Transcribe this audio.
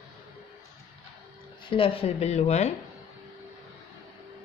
فلافل باللوان.